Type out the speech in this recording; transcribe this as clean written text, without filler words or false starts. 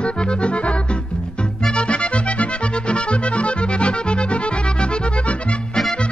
(no speech)